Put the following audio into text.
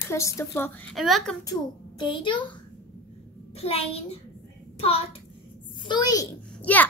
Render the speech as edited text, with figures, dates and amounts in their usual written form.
Christopher, and welcome to Gator Plane Part 3. Yeah.